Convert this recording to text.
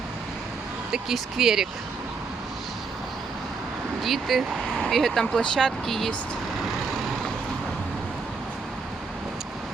Такий скверик. Діти бігають, там площадки є.